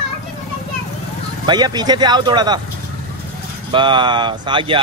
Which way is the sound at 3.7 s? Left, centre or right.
Centre.